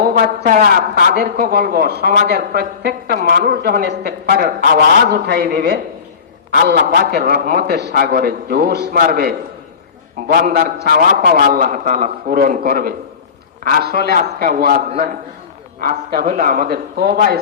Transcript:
বাচ্চারা, তাদেরকে বলবো, সমাজের প্রত্যেকটা মানুষ যখন ইস্তেগফারের আওয়াজ উঠাই দিবে, আল্লাহ পাকের রহমতের সাগরে জোশ মারবে, বান্দার চাওয়া পাওয়া আল্লাহ তাআলা পূরণ করবে। আসলে আজকে ওয়াজ না, আজকে হলো আমাদের তওবা।